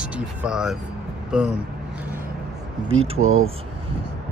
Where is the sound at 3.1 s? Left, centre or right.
Right.